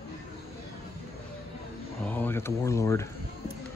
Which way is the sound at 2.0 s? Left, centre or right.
Centre.